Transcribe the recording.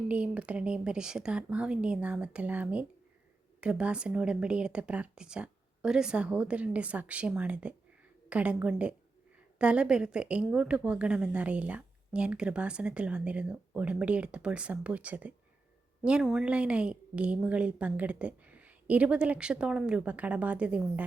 ന്റെയും പുത്രന്റെയും പരിശുദ്ധാത്മാവിന്റെയും നാമത്തിൽ ആമേൻ. കൃപാസന ഉടമ്പടിയെടുത്ത് പ്രാർത്ഥിച്ച ഒരു സഹോദരന്റെ സാക്ഷ്യമാണിത്. കടം കൊണ്ട് തലപെരുത്ത് എങ്ങോട്ട് പോകണമെന്നറിയില്ല. ഞാൻ കൃപാസനത്തിൽ വന്നിരുന്നു. ഉടമ്പടിയെടുത്തപ്പോൾ സംഭവിച്ചത്, ഞാൻ ഓൺലൈനായി ഗെയിമുകളിൽ പങ്കെടുത്ത് 20 ലക്ഷത്തോളം രൂപ കടബാധ്യതയുണ്ടായി.